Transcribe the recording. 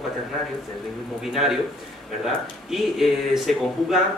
Cuaternario, del mismo binario, ¿verdad? Y se conjuga.